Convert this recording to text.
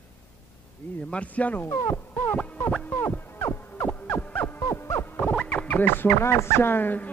Y Marciano. Resonancia.